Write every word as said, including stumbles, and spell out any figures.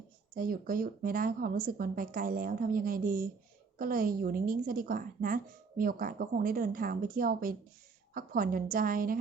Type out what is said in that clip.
จะหยุดก็หยุดไม่ได้ความรู้สึกมันไปไกลแล้วทำยังไงดี ก็เลยอยู่นิ่งๆซะดีกว่านะ มีโอกาสก็คงได้เดินทางไปเที่ยวไป พักผ่อนหย่อนใจนะคะ